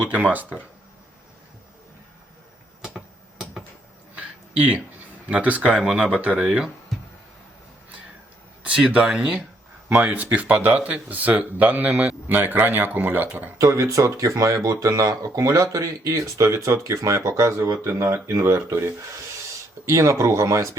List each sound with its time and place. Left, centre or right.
0.1 s speech: right
4.1 s a sound: right
5.3 s speech: right
5.7 s speech: centre
8.6 s speech: centre
9.9 s speech: right
13.6 s speech: right